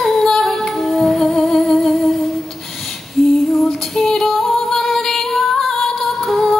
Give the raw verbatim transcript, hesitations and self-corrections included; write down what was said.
Airgead. Yuletide.